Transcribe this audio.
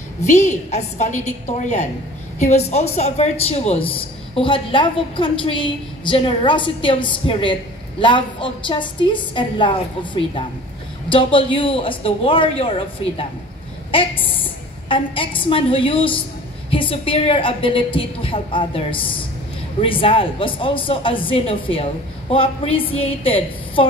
V as valedictorian. He was also a virtuous who had love of country, generosity of spirit, love of justice, and love of freedom. W as the warrior of freedom. X, an X-man who used his superior ability to help others. Rizal was also a xenophile who appreciated